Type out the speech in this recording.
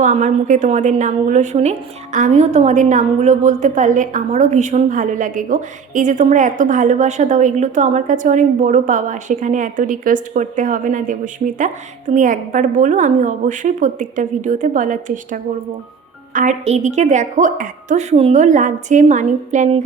আমার মুখে তোমাদের নামগুলো শুনে আমিও তোমাদের নামগুলো বলতে পারলে আমারও ভীষণ ভালো লাগে গো। এই যে তোমরা এত ভালোবাসা দাও, এগুলো তো আমার কাছে অনেক বড় পাওয়া। সেখানে এত রিকোয়েস্ট করতে হবে না দেবস্মিতা, তুমি একবার বলো, আমি অবশ্যই প্রত্যেকটা ভিডিওতে বলার চেষ্টা করব। আর এদিকে দেখো এত সুন্দর লাগছে মানি প্ল্যান্ট।